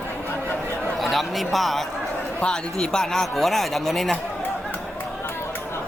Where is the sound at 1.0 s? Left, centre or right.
Centre.